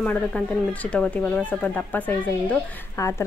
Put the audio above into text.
ಮಾಡೋದಕ್ಕಂತ ಮಿರ್ಚಿ ತೊಗೋತೀವಲ್ವ, ಸ್ವಲ್ಪ ದಪ್ಪ ಸೈಜಿಂದು ಆ ಥರ.